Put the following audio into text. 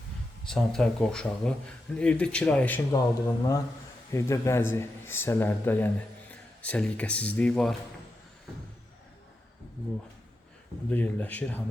Sanitar qovşağı. Yəni evdə kirayəşin qaldığından evdə bəzi hissələrdə, yəni səliqəsizlik var. Bu burada yerləşir.